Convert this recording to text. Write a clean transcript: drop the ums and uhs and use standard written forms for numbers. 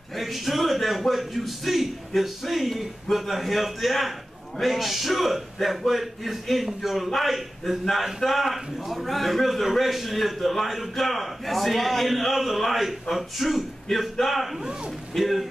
Make sure that what you see is seen with a healthy eye. Make sure that what is in your light is not darkness. The resurrection is the light of God. Seeing any other light of truth is darkness. It is.